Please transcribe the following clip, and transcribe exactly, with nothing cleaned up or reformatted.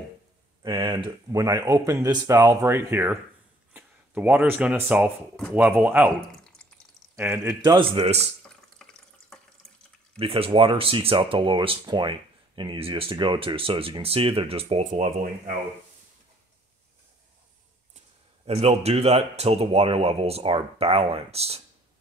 And when I open this valve right here, the water is gonna self-level out. And it does this because water seeks out the lowest point and easiest to go to. So as you can see, they're just both leveling out. And they'll do that till the water levels are balanced.